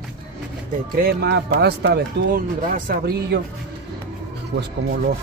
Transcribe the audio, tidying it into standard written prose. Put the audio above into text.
De crema, pasta, betún, grasa, brillo, pues como lo